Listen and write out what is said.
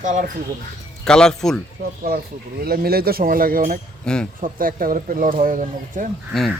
Colourful গরু। Colourful. সব colourful গরু। এগুলো মিলাই তো সময় লাগে অনেক। সপ্তাহে একটা করে লট হয় জন্য, বুঝছেন?